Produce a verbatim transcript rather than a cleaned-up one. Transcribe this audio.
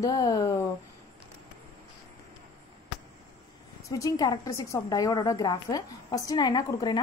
ஸ்விட்சிங் characteristics of டயோடோட graph. First நான் என்ன கொடுக்குறேன்னா.